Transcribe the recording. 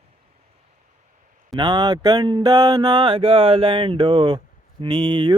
ನಾ ಕಂಡ ನಾಗಾಲ್ಯಾಂಡು ನೀಯು.